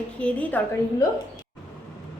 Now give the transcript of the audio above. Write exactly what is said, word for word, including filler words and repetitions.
দেখিয়ে দিই তরকারিগুলো।